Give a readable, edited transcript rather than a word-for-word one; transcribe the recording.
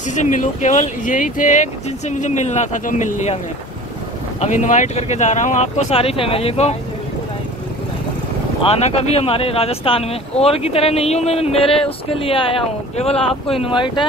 किसी से मिलूँ, केवल यही थे एक जिनसे मुझे मिलना था, जो मिल लिया मैं। अब इनवाइट करके जा रहा हूँ आपको, सारी फैमिली को। आना कभी हमारे राजस्थान में, और की तरह नहीं हूँ मैं, मेरे उसके लिए आया हूँ, केवल आपको इनवाइट है।